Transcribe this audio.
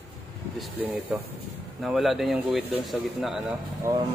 Display nito. Nawala din yung guhit doon sa gitna, ano? O.